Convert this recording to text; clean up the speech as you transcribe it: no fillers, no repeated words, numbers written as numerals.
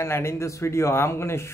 And in this video I'm going to